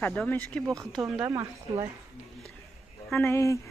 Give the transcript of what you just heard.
Кадомеш ки бо худтонда маъқулай. Ана.